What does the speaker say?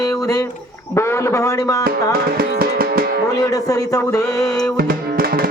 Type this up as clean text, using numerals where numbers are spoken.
उदे. बोल भवानी माता की जय. बोल येडसरीचा उदे उदे.